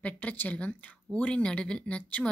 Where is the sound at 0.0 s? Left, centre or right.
Left.